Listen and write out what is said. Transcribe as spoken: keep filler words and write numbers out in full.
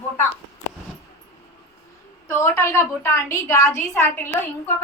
Buta, total గా బుటా అండి. Ghazi satin లో ఇంకొక.